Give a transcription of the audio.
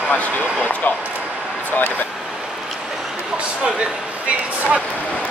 My school, but it's got like a bit. Slow, the inside.